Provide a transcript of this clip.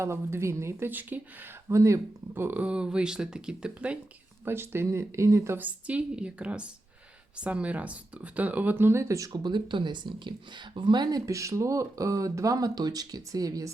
В дві ниточки. Вони вийшли такі тепленькі, бачите, і не товсті, якраз в самий раз. В одну ниточку були б тонесенькі. В мене пішло два моточки. Це я в'язала.